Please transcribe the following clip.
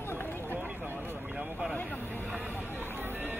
お兄さんわざわざ水面から。